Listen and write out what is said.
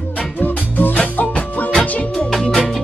Oh, what you baby.